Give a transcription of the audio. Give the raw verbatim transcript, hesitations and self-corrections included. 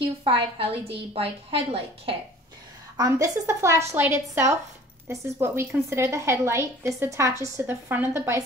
Q five L E D Bike Headlight Kit. Um, this is the flashlight itself. This is what we consider the headlight. This attaches to the front of the bicycle.